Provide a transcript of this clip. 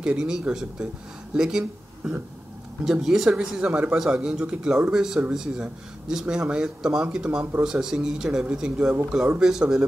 Carry नहीं कर सकते। लेकिन जब ये सर्विसेज हमारे पास आ गई हैं जो कि cloud based services हैं, जिसमें हमें तमाम की तमाम processing, each and everything जो है वो cloud based available.